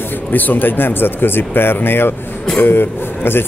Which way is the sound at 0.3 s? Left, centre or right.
Left.